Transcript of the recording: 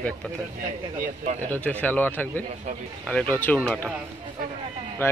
Back part থাকবে। এটা হচ্ছে সালোয়ার থাকবে, আর এটা হচ্ছে ওড়নাটা।